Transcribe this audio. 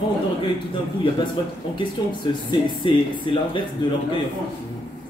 D'orgueil tout d'un coup, il n'y a pas à se remettre en question, c'est l'inverse de l'orgueil.